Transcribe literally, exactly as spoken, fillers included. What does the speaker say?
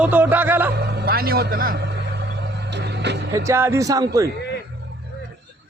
होतो टाकायला? पाणी होतं ना. ह्याच्या आधी सांगतोय.